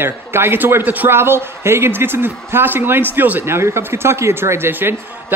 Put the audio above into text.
Guy gets away with the travel. Hagans gets in the passing lane, steals it. Now here comes Kentucky in transition.